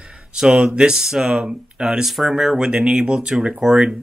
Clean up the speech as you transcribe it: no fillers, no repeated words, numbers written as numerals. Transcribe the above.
So this firmware would enable to record